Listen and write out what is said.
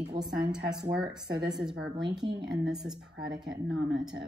Equal sign test works. So this is verb linking and this is predicate nominative.